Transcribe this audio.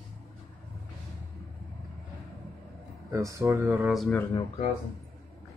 Солвер размер не указан.